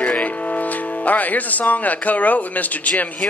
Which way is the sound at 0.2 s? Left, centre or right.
Left.